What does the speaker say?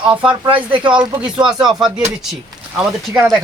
Offer price দেখে অল্প কিছু আছে, অফার দিয়ে দিচ্ছি। আমাদের ঠিকানা দেখা।